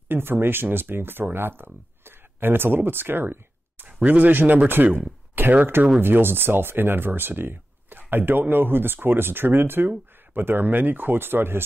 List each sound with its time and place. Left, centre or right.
0.1 s speech: right
3.8 s speech: right
5.9 s speech: right